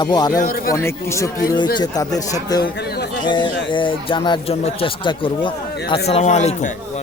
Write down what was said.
আরও অনেক কৃষকই রয়েছে, তাদের সাথেও জানার জন্য চেষ্টা করব। আসসালামু আলাইকুম।